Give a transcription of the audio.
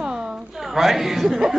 Right?